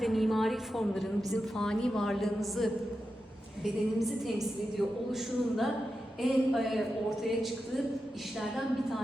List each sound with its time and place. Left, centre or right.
0.0 s a woman's voice: centre